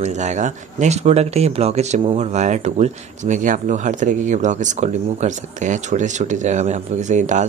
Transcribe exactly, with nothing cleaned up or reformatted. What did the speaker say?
मिल जाएगा। Next product है ये blockage remover wire tool, जिसमें कि आप लोग हर तरीके के ब्लॉकेज को रिमूव कर सकते हैं। छोटे से छोटी जगह में आप लोग इसे डाल।